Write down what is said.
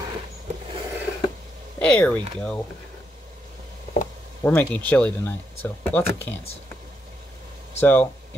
There we go. We're making chili tonight, so lots of cans. So,